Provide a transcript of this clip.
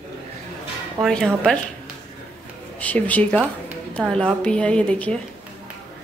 और यहाँ पर शिव जी का तालाब भी है, ये देखिए।